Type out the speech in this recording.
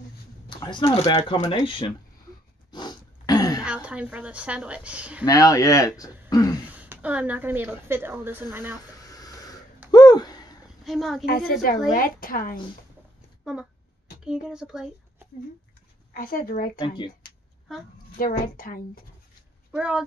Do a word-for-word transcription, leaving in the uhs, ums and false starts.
That's not a bad combination. Now time for the sandwich. Now, yeah. Oh, I'm not gonna be able to fit all this in my mouth. Woo! Hey, Mom, can you get us a I said the plate? red kind. Mama, can you get us a plate? Mm-hmm. I said the red kind. Thank you. Huh? The red kind. We're all.